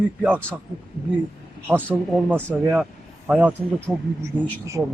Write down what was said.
Büyük bir aksaklık, bir hastalık olmazsa veya hayatımda çok büyük bir değişiklik olmazsa.